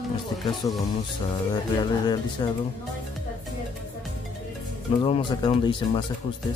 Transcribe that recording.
En este caso vamos a darle a realizado. Nos vamos acá donde dice más ajustes.